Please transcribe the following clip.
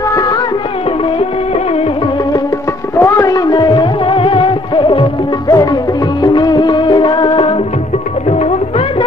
में कोई नए थे दर्दी मेरा रूप।